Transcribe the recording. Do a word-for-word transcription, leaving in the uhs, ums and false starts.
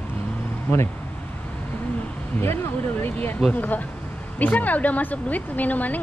Mau nih? Dian mah udah beli Dian. Bos. Enggak. Bisa nggak udah masuk duit minumannya?